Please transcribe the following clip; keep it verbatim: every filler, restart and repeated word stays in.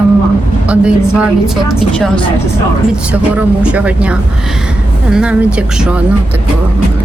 один-два відсотки часу від всього робочого дня. Навіть якщо, ну, типу,